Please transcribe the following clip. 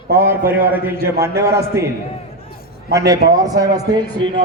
पवार परिवारातील जे मान्यवर असतील, मान्य पवार साहेब असतील, श्रीनाथ.